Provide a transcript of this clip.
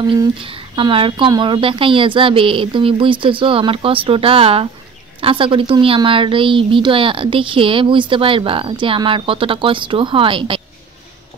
আমি আমার কোমর বেঁকাইয়া যাবে। তুমি বুঝতেছো আমার কষ্টটা? আশা করি তুমি আমার এই ভিডিও দেখে বুঝতে পারবা যে আমার কতটা কষ্ট হয়।